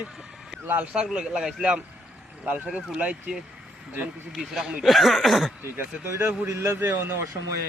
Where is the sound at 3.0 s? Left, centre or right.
Centre.